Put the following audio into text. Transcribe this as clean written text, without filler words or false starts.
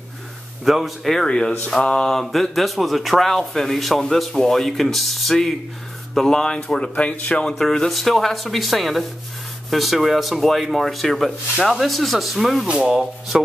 Those areas. This was a trowel finish on this wall. You can see the lines where the paint's showing through. This still has to be sanded. You see we have some blade marks here, but now this is a smooth wall, so